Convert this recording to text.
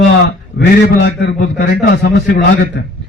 Variable ಆಗ್ತಾ ಇರ್ಬೋದು current, ಆ ಸಮಸ್ಯೆಗಳು ಆಗುತ್ತೆ.